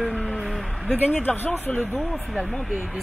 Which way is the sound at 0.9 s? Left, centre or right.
Left.